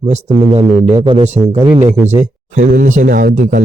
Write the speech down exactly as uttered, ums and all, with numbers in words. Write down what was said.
મસ્ત મજાનું ડેકોરેશન કરી નાખ્યું છે. ફેમિલી છે ને આવતીકાલે.